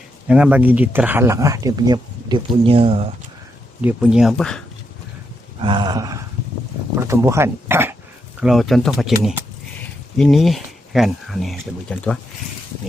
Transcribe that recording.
Jangan bagi dia terhalang ah dia punya apa? Pertumbuhan. Kalau contoh macam ni. Ini kan, ha, ni saya bagi contoh ah. Ni.